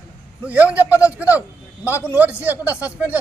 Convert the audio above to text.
నువ్వు ఏం చెప్పదలుచుకున్నావు? మాకు నోటీస్ ఇవ్వకుండా సస్పెండ్.